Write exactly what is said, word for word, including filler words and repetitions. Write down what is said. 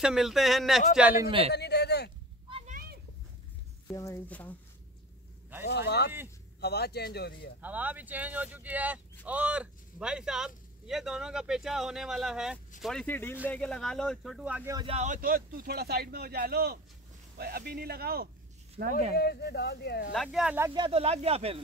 से मिलते हैं नेक्स्ट चैलेंज में। हवा हवा चेंज हो रही है, हवा भी चेंज हो चुकी है। और भाई साहब ये दोनों का पेचा होने वाला है। थोड़ी सी ढील दे के लगा लो। छोटू आगे हो जाओ, तो तू थोड़ा साइड में हो जा। लो अभी नहीं लगाओ, लग गया, डाल दिया, लग गया लग गया तो लग गया फिर।